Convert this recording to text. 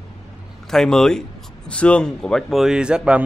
Thay mới xương của BlackBerry Z30.